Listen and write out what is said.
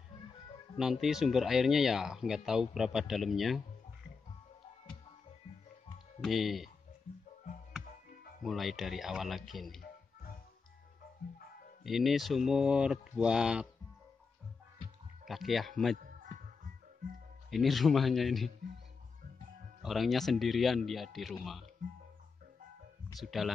Nanti sumber airnya ya nggak tahu berapa dalamnya. Ini mulai dari awal lagi nih. Ini sumur buat Kakek Ahmad. Ini rumahnya ini. Orangnya sendirian dia di rumah. Sudah.